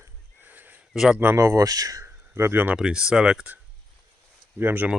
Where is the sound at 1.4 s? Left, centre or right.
Right.